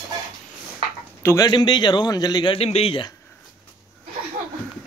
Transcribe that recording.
તું ગાડીમાં બેસી જા રોહન, જલ્દી ગાડીમાં બેસી જા.